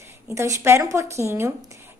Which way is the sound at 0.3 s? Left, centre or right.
Right.